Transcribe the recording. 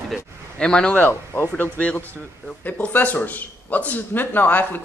Idee. Hé, maar Noël, over dat wereld... Hey professors, wat is het nut nou eigenlijk?